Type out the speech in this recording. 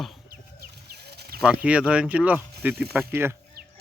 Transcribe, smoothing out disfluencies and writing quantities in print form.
Pakhia dhoi chilo, titi pakhia.